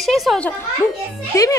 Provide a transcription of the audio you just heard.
Şey soracağım. Bu Demir.